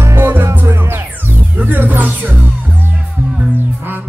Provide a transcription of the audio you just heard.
All them two, you know. The great concept.